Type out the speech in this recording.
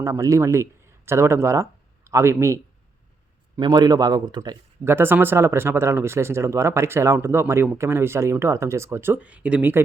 మళ్ళీ మళ్ళీ చదవటం ద్వారా అవి మీ మెమొరీలో బాగా గుర్తుంటాయి. గత సంవత్సరాల ప్రశ్నపత్రాలను విశ్లేషించడం ద్వారా పరీక్ష ఎలా ఉంటుందో మరియు ముఖ్యమైన విషయాలు ఏమిటో అర్థం చేసుకోవచ్చు. ఇది మీకై.